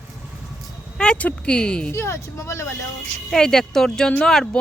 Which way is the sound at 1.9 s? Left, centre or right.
Left.